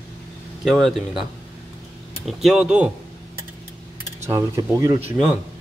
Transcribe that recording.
깨워야 됩니다. 깨워도 자, 이렇게 먹이를 주면.